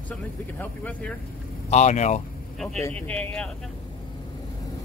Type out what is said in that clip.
Something we can help you with here? Oh, no. Okay.